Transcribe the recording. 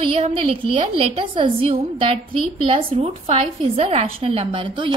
तो ये हमने लिख लिया, let us assume that 3 plus √5 is a rational number. तो।